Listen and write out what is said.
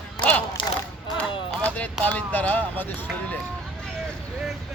আমাদের তালির দ্বারা আমাদের শরীরে।